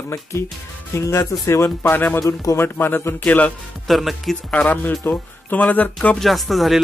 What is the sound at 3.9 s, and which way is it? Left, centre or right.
Speech, centre.